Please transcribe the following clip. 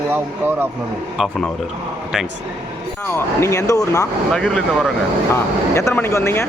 Hour, half an hour. Half an hour. Thanks. நீங்கள் எந்த ஊர்ண்ணா? நகர்லேருந்து வரோங்க. எத்தனை மணிக்கு வந்தீங்க?